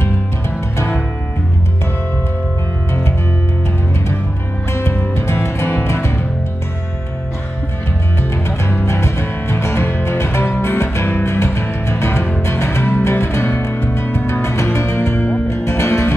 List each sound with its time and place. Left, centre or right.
4.7 s music: left
8.2 s music: left
14.4 s music: left
15.0 s music: left
15.5 s music: left